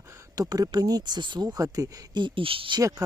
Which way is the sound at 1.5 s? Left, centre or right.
Right.